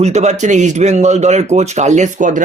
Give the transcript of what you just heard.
ভুলতে পারছে না ইস্ট বেঙ্গল দলের কোচ কার্লেস।